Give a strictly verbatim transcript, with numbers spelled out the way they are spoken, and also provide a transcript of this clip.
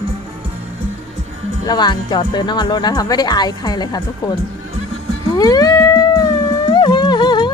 ระหว่างจอดเติมน้ำมันรถนะคะ ไม่ได้อายใครเลยค่ะทุกคน